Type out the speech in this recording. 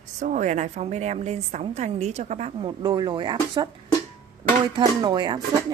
Số hội ở Hải Phòng bên em lên sóng thanh lý cho các bác một đôi nồi áp suất, đôi thân nồi áp suất.